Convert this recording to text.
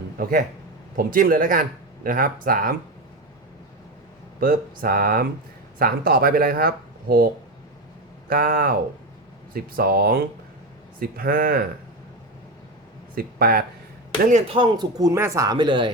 โอเค ผมจิ้มเลยแล้วกันนะครับ3ปึ๊บ3 3ต่อไปเป็นอะไรครับ6 9 12 15 18นักเรียนท่องสูตรคูณแม่3ไปเลย